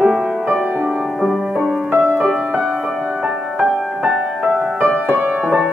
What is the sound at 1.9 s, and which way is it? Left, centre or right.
Music, right.